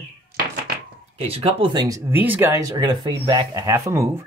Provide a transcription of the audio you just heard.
Okay, so a couple of things. These guys are going to fade back a half a move.